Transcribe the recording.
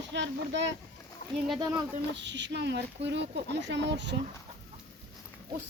Arkadaşlar, burada yengeden aldığımız şişman var. Kuyruğu kopmuş ama olsun. O.